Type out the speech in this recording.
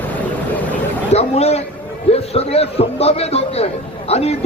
त्यामुळे हे सगळे संभाव्य धोके आहेत आणि.